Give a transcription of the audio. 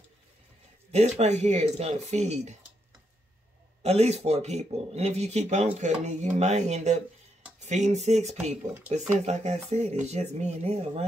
This right here is going to feed at least 4 people. And if you keep on cutting it, you might end up feeding 6 people. But since, like I said, it's just me and Elle, right?